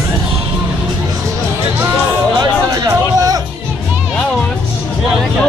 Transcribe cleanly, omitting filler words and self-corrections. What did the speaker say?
Ja hoor.